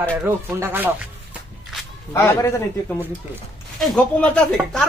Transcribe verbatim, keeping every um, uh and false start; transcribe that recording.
আরে রো ফোনটা কাটো। ভালো করে জানি তুই একটা মুরগি তুই। এই গপ মারতাছে কার?